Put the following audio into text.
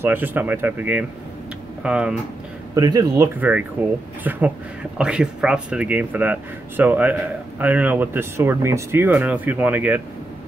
Slash. It's not my type of game. But it did look very cool, so I'll give props to the game for that. So I don't know what this sword means to you. I don't know if you'd want to get.